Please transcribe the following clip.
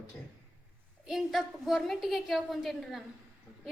ಇಂಥ ಗೌರ್ಮೆಂಟಿಗೆ ಕೇಳ್ಕೊಂತೀನಿ ರೀ ನಾನು.